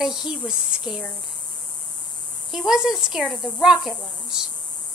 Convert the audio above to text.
But he was scared. He wasn't scared of the rocket launch.